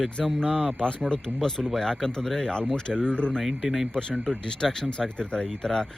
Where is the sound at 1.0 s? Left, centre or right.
Left.